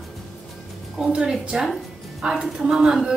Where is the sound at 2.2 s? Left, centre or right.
Centre.